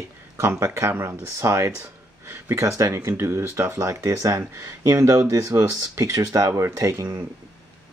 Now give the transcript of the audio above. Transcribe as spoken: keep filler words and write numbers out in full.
Compact camera on the side, because then you can do stuff like this. And even though this was pictures that were taken